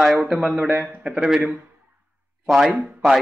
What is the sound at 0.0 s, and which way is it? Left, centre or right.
Speech, centre.